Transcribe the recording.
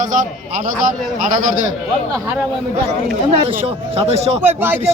8000, 8000, 8000 দে। 2700, 2700, 2900।